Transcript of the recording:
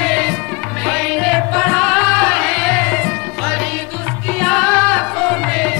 मैंने पढ़ा है फरीद उसकी आंखों में।